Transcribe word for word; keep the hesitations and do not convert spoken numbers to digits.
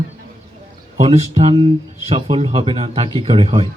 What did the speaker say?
অনুষ্ঠান সফল হবে না তা কি করে হয়?